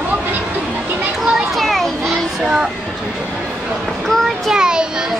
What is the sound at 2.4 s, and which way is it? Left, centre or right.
Speech, centre.